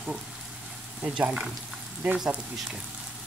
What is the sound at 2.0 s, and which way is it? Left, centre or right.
Speech, centre.